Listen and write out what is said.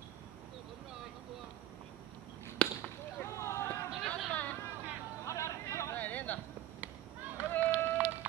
連打。